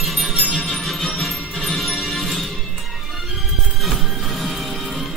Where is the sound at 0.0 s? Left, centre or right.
Centre.